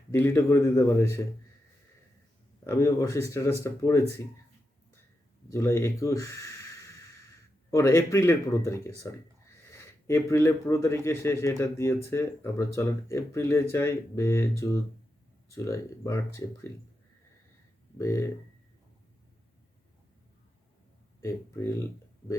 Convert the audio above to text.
ডিলিটও করে দিতে পারে সে। আমি অবশ্য স্ট্যাটাসটা পড়েছি জুলাই 21, ওরা এপ্রিলের 15 তারিখে, সরি, এপ্রিলের 15 তারিখে সে সেটা দিয়েছে। আমরা চলেন এপ্রিলে যাই। May, June, July, March, April, May, April, May.